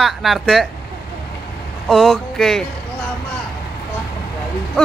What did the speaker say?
Pak Nardek. Oke. Lama telah kembali.